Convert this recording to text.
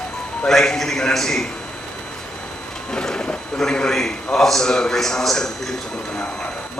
పైకి కిందికి నడిచి కొన్ని కొన్ని ఆఫీసులలో పోయి సమస్యలు తీర్చుకుంటున్నాను అన్నమాట.